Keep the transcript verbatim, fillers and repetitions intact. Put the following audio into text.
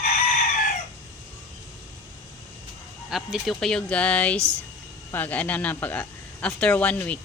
Update ko kayo guys pag ano na, pag after one week.